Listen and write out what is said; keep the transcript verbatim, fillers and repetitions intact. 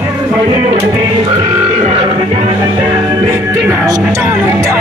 Donald.